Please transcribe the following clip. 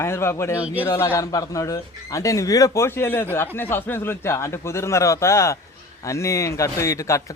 మహేంద్ర బాబు కూడా ఏమో హీరోలా కనపడుతున్నాడు అంటే నేను వీడియో పోస్ట్ చేయలేదు, అట్నే సస్పెన్స్లు వచ్చా. అంటే కుదిరిన తర్వాత అన్నీ కట్టు ఇటు కట్టు.